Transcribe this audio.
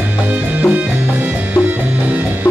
(no speech)